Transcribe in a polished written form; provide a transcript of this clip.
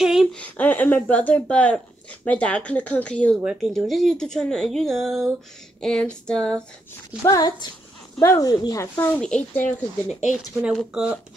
Came and my brother, but my dad couldn't come because he was working, doing his YouTube channel, and you know, and stuff. But we had fun. We ate there because then ate when I woke up.